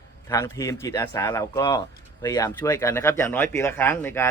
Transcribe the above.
ทางทีมจิตอาสาเราก็พยายามช่วยกันนะครับ อย่างน้อยปีละครั้งในการ